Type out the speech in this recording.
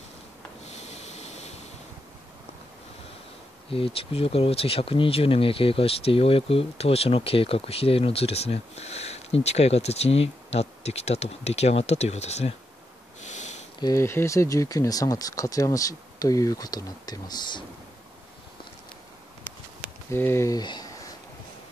築城からおよそ120年が経過して、ようやく当初の計画、左の図ですね、に近い形になってきたと、出来上がったということですね。平成19年3月、勝山市ということになっています。